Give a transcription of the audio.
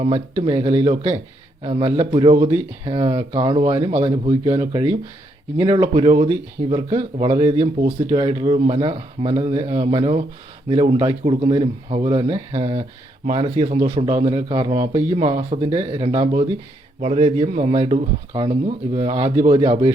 മറ്റ് മേഖലയിലൊക്കെ നല്ല പുരോഗതി കാണുവാനും അതനുഭവിക്കുവാനും കഴിയും. ഇങ്ങനെയുള്ള പുരോഗതി ഇവർക്ക് വളരെയധികം പോസിറ്റീവായിട്ടുള്ളൊരു മനോനില ഉണ്ടാക്കി കൊടുക്കുന്നതിനും അതുപോലെ തന്നെ മാനസിക സന്തോഷം ഉണ്ടാകുന്നതിനൊക്കെ കാരണമാണ്. അപ്പോൾ ഈ മാസത്തിന്റെ രണ്ടാം പകുതി വളരെയധികം നന്നായിട്ട് കാണുന്നു. ആദ്യ പകുതി.